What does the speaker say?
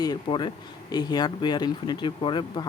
এরপরে এই হেয়ার্ট বেয়ার ইনফিনিটির পরে।